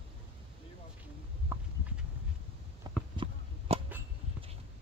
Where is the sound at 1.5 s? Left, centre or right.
Centre.